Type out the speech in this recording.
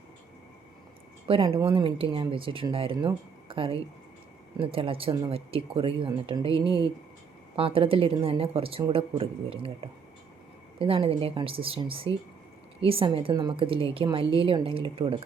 ഇപ്പോൾ 2-3 മിനിറ്റ് ഞാൻ വെച്ചിട്ടുണ്ടായിരുന്നു. കറി ഒന്ന് തിളച്ചൊന്ന് വറ്റി കുറുകി വന്നിട്ടുണ്ട്. ഇനി ഈ പാത്രത്തിലിരുന്ന് തന്നെ കുറച്ചും കൂടെ കുറുകി വരും കേട്ടോ. ഇതാണ് ഇതിന്റെ കൺസിസ്റ്റൻസി. ഈ സമയത്ത് നമുക്കിതിലേക്ക് മല്ലിയില ഉണ്ടെങ്കിൽ ഇട്ട് കൊടുക്കാം.